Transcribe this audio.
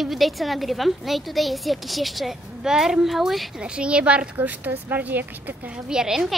Nie widać, co nagrywam. No i tutaj jest jakiś jeszcze bar mały. Znaczy nie bar, tylko już to jest bardziej jakaś taka kawiarenka.